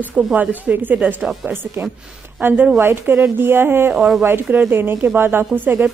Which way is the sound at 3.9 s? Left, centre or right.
Centre.